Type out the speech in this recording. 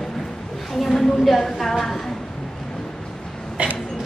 Hanya menunda kekalahan.